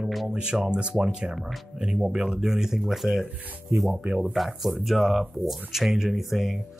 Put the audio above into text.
It will only show on this one camera, and he won't be able to do anything with it. He won't be able to back footage up or change anything.